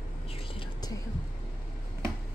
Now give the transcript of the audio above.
Your little tail.